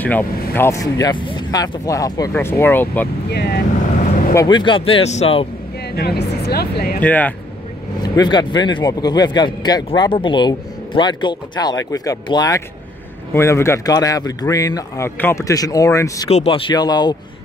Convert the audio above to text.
You know, you have to fly halfway across the world, but yeah. But we've got this, so. Yeah, no, this is lovely. Yeah. We've got vintage one because we've got Grabber blue, bright gold metallic. We've got black. We've got Gotta Have It green, competition orange, school bus yellow,